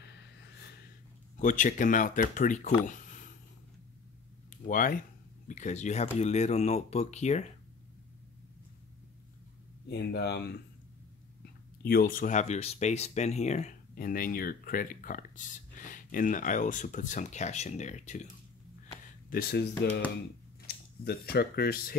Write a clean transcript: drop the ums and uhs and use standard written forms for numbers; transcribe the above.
Go check them out. They're pretty cool. Why? Because you have your little notebook here, and you also have your space pen here, and then your credit cards. And I also put some cash in there too. This is the trucker's.